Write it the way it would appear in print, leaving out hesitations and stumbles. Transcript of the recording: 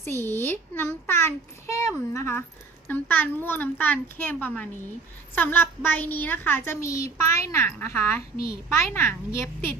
สีน้ำตาลเข้มนะคะ น้ำตาลม่วงน้ำตาลเข้มประมาณนี้สำหรับใบนี้นะคะจะมีป้ายหนังนะคะ นี่ป้ายหนังเย็บติด